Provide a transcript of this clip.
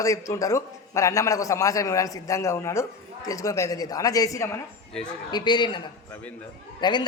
చెప్తుంటారు. మరి అన్న మనకు సమాచారం ఇవ్వడానికి సిద్ధంగా ఉన్నాడు, తెలుసుకునే ప్రయత్నం చేద్దాం. అన్న, జై శ్రీరామ్ అన్న. జై శ్రీరామ్. మీ పేరేంటన్న? రవీందర్. రవీందర్.